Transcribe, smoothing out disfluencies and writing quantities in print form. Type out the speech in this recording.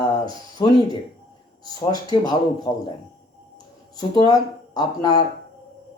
শনিদেব ষষ্ঠে ভালো ফল দেন। সুতরাং আপনার